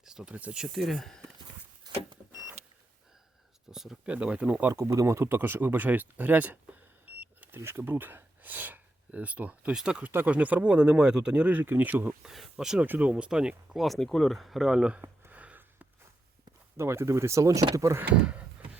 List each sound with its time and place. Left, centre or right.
0.0 s a sound: centre
0.7 s speech: centre
3.7 s a sound: centre
4.0 s speech: centre
4.7 s speech: right
7.5 s speech: right; by 11.5 s centre
11.5 s speech: right
12.2 s speech: centre
12.8 s speech: right
13.7 s speech: centre
15.3 s a sound: right
16.7 s speech: right
18.1 s a sound: centre